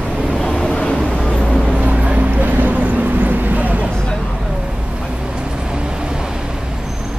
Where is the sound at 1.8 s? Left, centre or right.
Right.